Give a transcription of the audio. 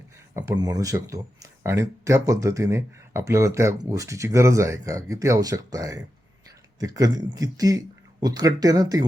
आपण म्हणू शकतो. आणि त्या पद्धतीने आपल्याला त्या गोष्टीची गरज आहे का, किती आवश्यकता आहे, ते कधी किती उत्कटतेनं ती.